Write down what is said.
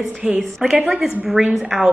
This tastes like, I feel like this brings out